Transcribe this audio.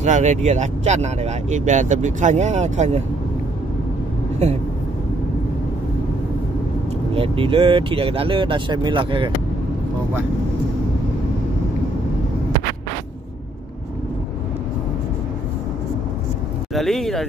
သရၣ် ready အကနၤဒံးဘၣ် အ့ၣ်ဘၣ်တဘျုးခါညါခါညါ လဲၤဒ်လၢထံၣ်ဒီးကဒါလၢတၢ်ဆဲးမ့ၢ်လီၤခဲကဲ ပှၤ လၢလံ